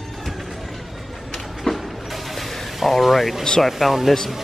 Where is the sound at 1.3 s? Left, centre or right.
Centre.